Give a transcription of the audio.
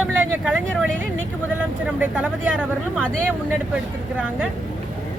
கலைஞர் வழியில் இன்னைக்கு முதலமைச்சர் நம்முடைய தளபதியார் அவர்களும் அதே முன்னெடுப்பு எடுத்திருக்கிறாங்க.